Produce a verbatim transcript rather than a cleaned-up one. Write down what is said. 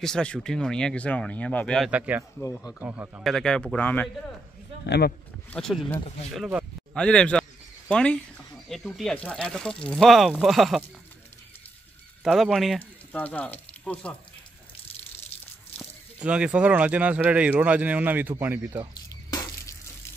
किस तरह शूटिंग होनी है, किस तरह होनी है बाबे अज तक क्या वो क्या क्या प्रोग्राम है। अच्छा जुलने तक चलो बाबा। हाँ जी रहीम साहब पानी ये टूटी है, अच्छा ए देखो। वाह वाह ताज़ा पानी है, ताज़ा कोसा। तुसां की फखर होना चाहिए, साढ़े जेह्ड़े हीरो अज्ज ने उन्हां भी इत्थों पानी पीता।